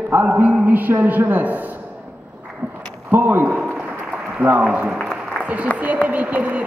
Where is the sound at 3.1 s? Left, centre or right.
Right.